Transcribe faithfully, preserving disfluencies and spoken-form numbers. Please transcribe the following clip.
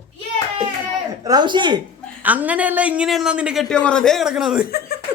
റൗഷി, അങ്ങനെയല്ല ഇങ്ങനെയാണ് നിന്റെ കെട്ടിയോ പറഞ്ഞതേ കിടക്കണത്.